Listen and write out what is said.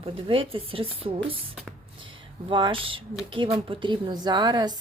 Подивитись ресурс ваш, який вам потрібно зараз.